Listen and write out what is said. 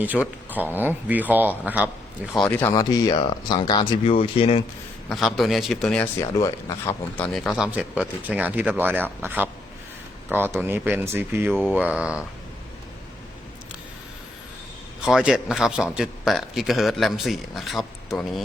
ชุดของ vCore นะครับ vCore ที่ทำหน้าที่สั่งการ CPU อีกทีนึงนะครับ ตัวนี้ชิปตัวนี้เสียด้วยนะครับผมตอนนี้ก็ซ่อมเสร็จเปิดติดใช้งานที่เรียบร้อยแล้วนะครับ ก็ตัวนี้เป็น CPU Core i7 นะครับ 2.8 GHz RAM 4 นะครับ ตัวนี้